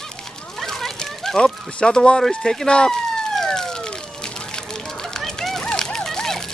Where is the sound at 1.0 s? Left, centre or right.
Centre.